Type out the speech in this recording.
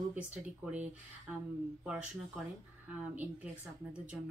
Group study করে পড়াশোনা করেন, এনক্লেক্স আপনাদের জন্য।